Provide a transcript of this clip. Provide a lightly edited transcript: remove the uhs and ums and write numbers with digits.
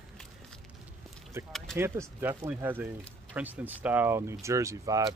The campus definitely has a Princeton-style New Jersey vibe.